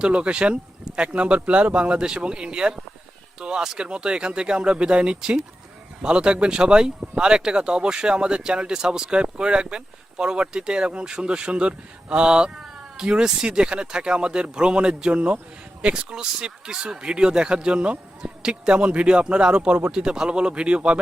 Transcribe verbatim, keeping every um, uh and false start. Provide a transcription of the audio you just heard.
Location, এক নম্বর player Bangladesh এবং ইন্ডিয়ার। তো আজকের মতো এখান থেকে আমরা বিদায় নিচ্ছি। ভালো থাকবেন সবাই। আর একটা কথা, অবশ্যই আমাদের চ্যানেলটি সাবস্ক্রাইব করে রাখবেন। পরবর্তীতে এরকম সুন্দর সুন্দর কিউরিয়াসি যেখানে থাকে আমাদের ভ্রমণের জন্য, এক্সক্লুসিভ কিছু ভিডিও দেখার জন্য, ঠিক তেমন ভিডিও আপনারা আরও পরবর্তীতে ভালো ভালো ভিডিও পাবেন।